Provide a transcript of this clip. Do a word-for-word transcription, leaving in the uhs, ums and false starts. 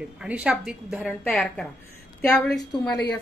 आणि शाब्दिक उदाहरण तयार करा. त्यावेळेस तुम्हाला या.